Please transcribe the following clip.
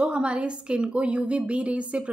जो हमारी स्किन को UVB raise से।